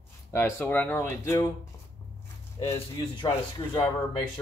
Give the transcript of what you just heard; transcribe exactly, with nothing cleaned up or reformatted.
All right, so what I normally do is usually try the screwdriver, make sure